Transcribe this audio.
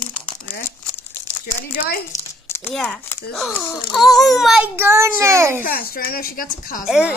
Okay. You ready, Joy? Yeah. Oh my goodness! So right now she got the Cosmo.